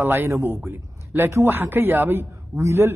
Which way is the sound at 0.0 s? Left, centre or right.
Right.